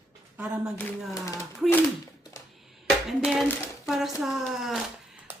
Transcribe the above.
Para maging creamy. And then, para sa